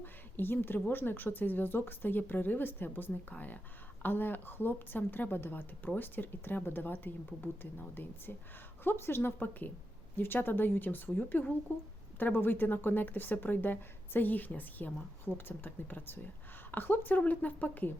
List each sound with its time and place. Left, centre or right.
0.0 s a woman's voice: left
9.4 s a woman's voice: left